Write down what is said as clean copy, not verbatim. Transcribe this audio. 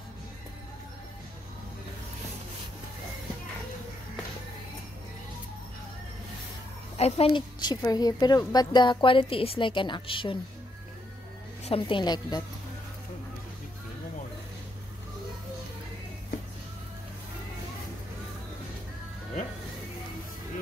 I find it cheaper here, but the quality is like an Action. Something like that.